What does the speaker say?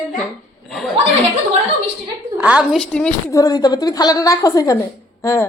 আর মিষ্টি মিষ্টি ধরে দিতে হবে, তুমি থালাটা রাখো সেখানে। হ্যাঁ।